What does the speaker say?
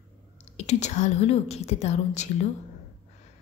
একটু ঝাল হলেও খেতে দারুণ ছিল।